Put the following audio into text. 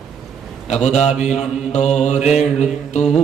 അബുദാബിയിലുണ്ടോരെഴുത്തു.